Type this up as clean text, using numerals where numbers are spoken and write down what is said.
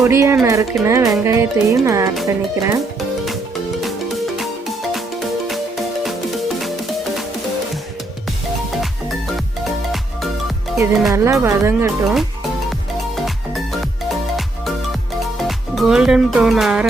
பொடியாக நறுக்கின வெங்காயத்தையும் நான் ஆட் பண்ணிக்கிறேன். இது நல்லா வதங்கட்டும். கோல்டன் ப்ரௌன் ஆகிற